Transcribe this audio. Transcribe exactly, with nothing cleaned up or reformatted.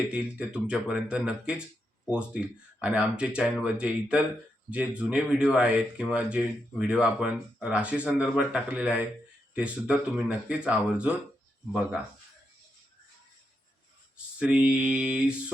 येतील ते तुमच्यापर्यंत नक्कीच पोहोचतील. आणि आमच्या चॅनलवर जे इतर जे जुने व्हिडिओ आहेत किंवा जे व्हिडिओ आपण राशी संदर्भात टाकलेले आहेत, ते सुद्धा तुम्ही नक्कीच आवर्जून बघा. श्री.